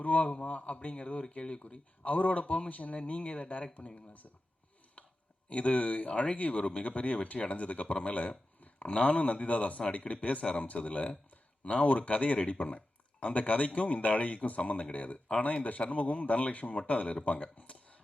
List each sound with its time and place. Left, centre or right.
0.0 s speech: left
2.0 s speech: left
5.0 s a sound: left
5.5 s speech: left